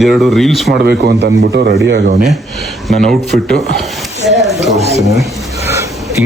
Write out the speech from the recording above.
ಎರಡು ರೀಲ್ಸ್ ಮಾಡಬೇಕು ಅಂತ ಅಂದ್ಬಿಟ್ಟು ರೆಡಿ ಆಗವನೆ. ನನ್ನ ಔಟ್ಫಿಟ್ಟು ತೋರಿಸ್ತೀನಿ.